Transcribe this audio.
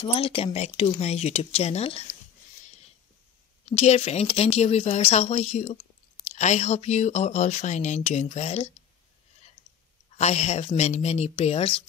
Welcome back to my YouTube channel. Dear friends and dear viewers, how are you? I hope you are all fine and doing well. I have many, many prayers.